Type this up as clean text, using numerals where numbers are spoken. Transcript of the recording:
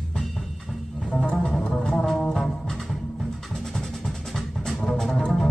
(no speech)